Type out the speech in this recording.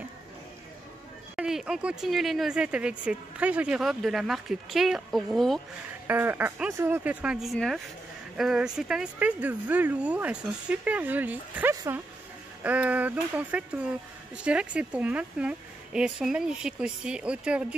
Allez, on continue les nosettes avec cette très jolie robe de la marque Keiro à 11,99 €. C'est un espèce de velours, elles sont super jolies, très fins. Donc en fait, je dirais que c'est pour maintenant. Et elles sont magnifiques aussi, hauteur du